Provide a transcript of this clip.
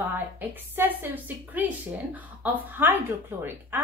By excessive secretion of hydrochloric